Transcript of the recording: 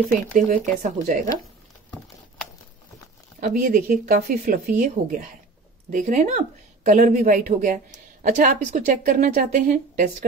फेंटते हुए कैसा हो जाएगा। अब ये देखिए काफी फ्लफी ये हो गया है, देख रहे हैं ना आप, कलर भी वाइट हो गया है। अच्छा, आप इसको चेक करना चाहते हैं, टेस्ट।